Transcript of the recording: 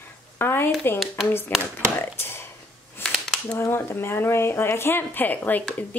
I think I'm just gonna put, do I want the Man Ray? Like, I can't pick. Like,